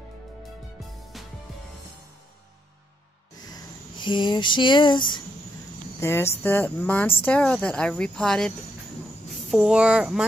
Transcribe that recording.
Here she is. There's the Monstera that I repotted 4 months.